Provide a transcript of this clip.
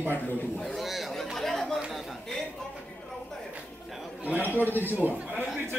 പാട്ടിലോട്ട് പോവാം. മലയാളത്തിലോട്ട് തിരിച്ചു പോവാം.